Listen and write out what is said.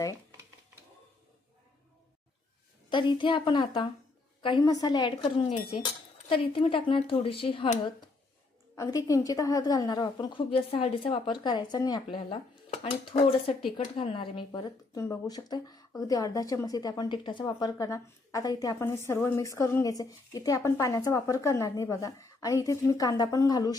तर इथे आपण आता काही मसाले ॲड करून घ्यायचे. तर इथे मी टाकणार थोडीशी हळद, अगदी किंचित हळद घालणार आहोत आपण, खूप जास्त हळदीचा वापर करायचा नाही आपल्याला. आणि थोडंसं तिखट घालणार आहे मी परत, तुम्ही बघू शकता अगदी अर्धा चमच इथे आपण तिखटाचा वापर करणार. आता इथे आपण हे सर्व मिक्स करून घ्यायचे. इथे आपण पाण्याचा वापर करणार नाही बघा. आणि इथे तुम्ही कांदा पण घालू.